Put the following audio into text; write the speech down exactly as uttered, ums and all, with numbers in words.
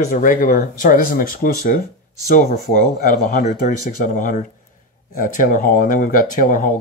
Here's the regular, sorry, this is an exclusive silver foil out of a hundred, thirty-six out of a hundred, uh, Taylor Hall. And then we've got Taylor Hall.